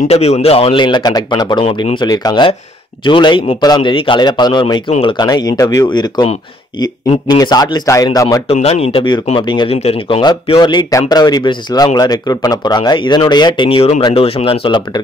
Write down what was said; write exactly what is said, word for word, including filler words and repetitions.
Interview வந்து ஆன்லைனில் conduct பண்ணப்படும் அப்படின்னு சொல்லியிருக்காங்க. ஜூலை முப்பதாம் தேதி காலையில் பதினோரு மணிக்கு உங்களுக்கான இன்டர்வியூ இருக்கும். நீங்கள் ஷார்ட் லிஸ்ட் ஆயிருந்தால் மட்டும்தான் இன்டர்வியூ இருக்கும் அப்படிங்கிறதையும் தெரிஞ்சுக்கோங்க. பியூர்லி டெம்பரவரி பேசிஸில் தான் உங்களை ரெக்ரூட் பண்ண போகிறாங்க. இதனுடைய டென்யூரும் ரெண்டு வருஷம் தான் சொல்லப்பட்டிருக்கு.